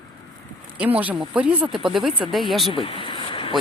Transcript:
І можемо порізати, подивитися, де є живий.